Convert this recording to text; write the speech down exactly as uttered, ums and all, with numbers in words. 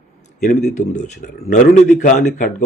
ఎనిమిది తొమ్మిది వచనాలు. నరునిది కాని ఖడ్గం.